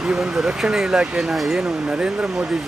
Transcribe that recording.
ಈ ಒಂದು ರಕ್ಷಣೆ ಇಲಾಖೆನ ಏನು ನರೇಂದ್ರ ಮೋದಿಜಿ.